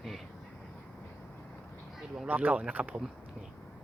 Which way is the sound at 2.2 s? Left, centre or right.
Centre.